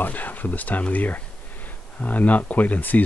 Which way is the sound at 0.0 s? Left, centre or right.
Left.